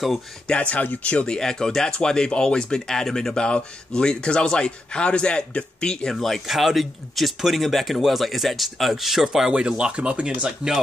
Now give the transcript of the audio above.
That's how you kill the Echo. That's why they've always been adamant about, because I was like, how does that defeat him? Like, how did just putting him back in the well, like, is that just a surefire way to lock him up again? It's like, no.